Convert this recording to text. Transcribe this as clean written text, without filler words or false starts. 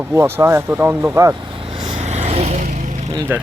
কুয়াশা, এতটা অন্ধকার।